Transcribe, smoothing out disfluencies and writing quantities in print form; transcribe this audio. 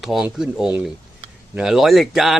ทองขึ้นองค์หนึ่ง นะร้อยเหล็กจาน